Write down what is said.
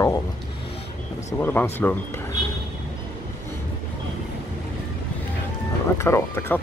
Av. Eller så var det bara en slump. Det var en karatekatt.